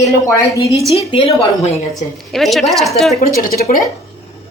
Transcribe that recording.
তেলও কড়াই দিয়ে দিয়েছি, তেলও গরম হয়ে গেছে। এবার ছোট আস্তে আস্তে করে ছোট ছোট করে।